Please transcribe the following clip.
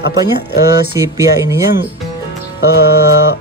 Apanya si pia ininya.